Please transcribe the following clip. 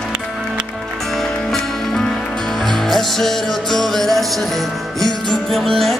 Essere o dover essere, il dubbio me.